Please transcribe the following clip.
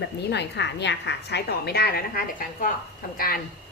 แบบนี้หน่อยค่ะเนี่ยค่ะ ใช้ต่อไม่ได้แล้วนะคะ เดี๋ยวกันก็ทำการ